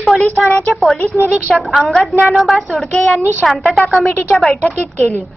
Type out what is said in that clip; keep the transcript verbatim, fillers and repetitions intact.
Police ठाण्याचे police निरीक्षक अंगद ज्ञानोबा सुडके यांनी शांतता कमिटीच्या बैठकीत केली.